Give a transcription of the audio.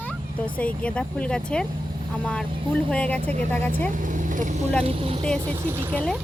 তো সেই গাঁদা ফুল গাছের আমার ফুল হয়ে গেছে গাঁদা গাছের, তো ফুল আমি তুলতে এসেছি বিকেলে।